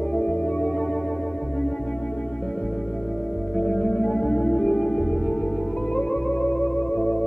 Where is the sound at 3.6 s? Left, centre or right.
Left.